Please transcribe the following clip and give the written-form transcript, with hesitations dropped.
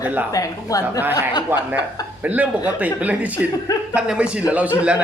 เทศลาว แตกทุกวัน ครับแหกทุกวันนะเป็นเรื่องปกติเป็นเรื่องที่ชิน ท่านยังไม่ชินเหรอเราชินแล้วนะ